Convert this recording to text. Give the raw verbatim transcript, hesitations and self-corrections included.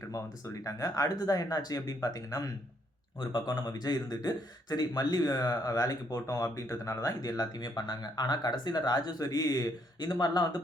வந்து சொல்லிட்டாங்க. அடுத்ததான் என்னாச்சு அப்படின்னு பார்த்தீங்கன்னா, ஒரு பக்கம் நம்ம விஜய் இருந்துட்டு, சரி மல்லி வேலைக்கு போட்டோம் அப்படின்றதுனால தான் இது எல்லாத்தையுமே பண்ணாங்க. ஆனால் கடைசியில் ராஜேஸ்வரி இந்த மாதிரிலாம் வந்து.